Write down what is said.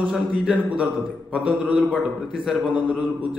దోషాలు తీయడానికి కుదరుతుంది. 19 రోజుల పాటు ప్రతిసారి 19 రోజులు పూజ.